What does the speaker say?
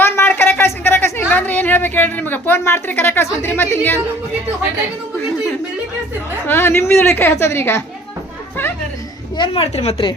Phone ಮಾಡಿ ಕರೆ ಕಳ್ಸಿ, ಕರೆ ಕಳ್ಸಿ. ಹಿಂಗಂದ್ರೆ ಏನು ಹೇಳ್ಬೇಕು ಹೇಳ್ರಿ ನಿಮ್ಗೆ? ಫೋನ್ ಮಾಡ್ತೀರಿ, ಕರೆ ಕಳ್ಸ್ಕೊಂತೀರಿ, ಮತ್ತೆ ಹಿಂಗೆ. ಹಾಂ, ನಿಮ್ಮ ಕೈ ಹಚ್ಚದ್ರಿ. ಈಗ ಏನು ಮಾಡ್ತೀರಿ ಮತ್ತೆ?